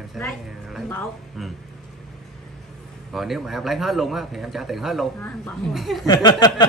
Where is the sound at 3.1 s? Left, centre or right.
Centre.